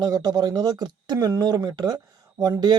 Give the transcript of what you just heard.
കേട്ടോ പറയുന്നത്. കൃത്യം 800 മീറ്റർ. വണ്ടിയെ.